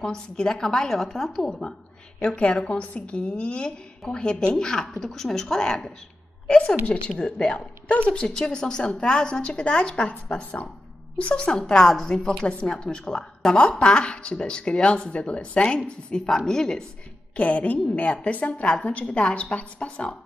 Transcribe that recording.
Conseguir dar cambalhota na turma. Eu quero conseguir correr bem rápido com os meus colegas. Esse é o objetivo dela. Então, os objetivos são centrados na atividade de participação. Não são centrados em fortalecimento muscular. A maior parte das crianças e adolescentes e famílias querem metas centradas na atividade de participação.